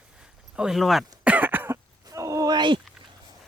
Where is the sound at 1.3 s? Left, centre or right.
Right.